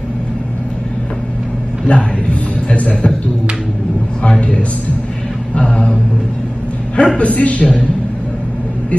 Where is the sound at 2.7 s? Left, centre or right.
Left.